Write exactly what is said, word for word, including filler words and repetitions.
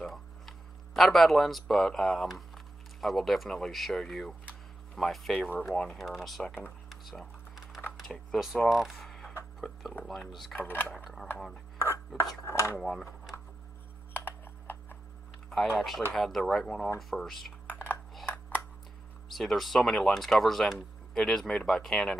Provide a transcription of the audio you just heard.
So, not a bad lens, but um, I will definitely show you my favorite one here in a second. So, take this off, put the lens cover back on. Oops, wrong one. I actually had the right one on first. See, there's so many lens covers, and it is made by Canon.